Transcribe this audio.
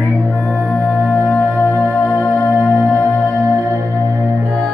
(no speech)